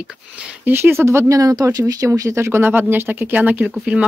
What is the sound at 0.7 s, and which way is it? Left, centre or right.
Speech, right.